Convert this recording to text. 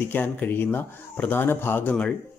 കഴിയുന്ന പ്രധാന ഭാഗങ്ങൾ.